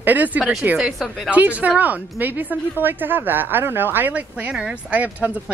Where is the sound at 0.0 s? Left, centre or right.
Right.